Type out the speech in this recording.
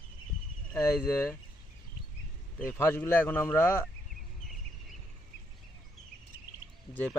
এই যে, তো এই ফাঁসগুলো এখন আমরা যে।